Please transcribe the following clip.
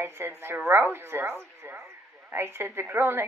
I said, cirrhosis? I said, the girl next